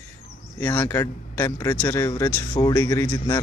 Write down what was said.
यहाँ का temperature average 4 degree जितना।